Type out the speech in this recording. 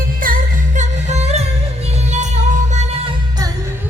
തർക്കം പറഞ്ഞില്ലയോ മലാൾ.